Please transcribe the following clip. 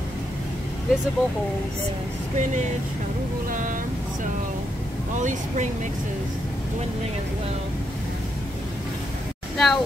Visible holes. Yeah, spinach, arugula, so all these spring mixes dwindling as well. Now,